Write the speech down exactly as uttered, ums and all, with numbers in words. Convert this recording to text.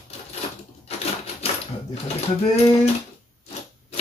Cadê, cadê, cadê?